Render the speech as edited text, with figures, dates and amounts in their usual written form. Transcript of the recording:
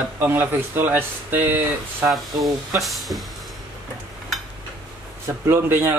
Ong Fixtool ST1 Plus. Sebelum dinyalakan.